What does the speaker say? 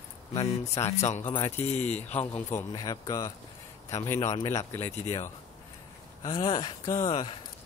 มันสาดส่องเข้ามาที่ห้องของผมนะครับ ก็ ทำให้นอนไม่หลับกันเลยทีเดียว เอาละก็